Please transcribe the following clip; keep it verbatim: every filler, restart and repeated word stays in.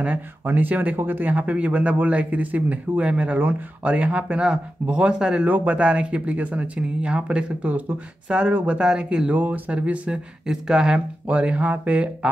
है। और नीचे में देखोगे तो यहाँ पे भी ये बंदा बोल रहा है कि रिसीव नहीं हुआ है मेरा लोन। और यहाँ पे ना बहुत सारे लोग बता रहे हैं कि एप्लीकेशन अच्छी नहीं है। यहाँ पर देख सकते हो दोस्तों, सारे लोग बता रहे हैं कि लो सर्विस इसका है। और यहाँ पे।